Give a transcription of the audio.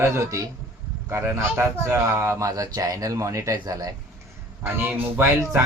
गरज होती, कारण आताच माझा चॅनल मॉनिटाईज झाला आहे आणि मोबाईल.